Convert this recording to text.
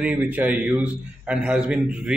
Which I use and has been